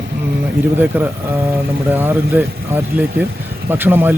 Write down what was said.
20 acre നമ്മുടെ ആറിലേക്ക് ഭക്ഷണ.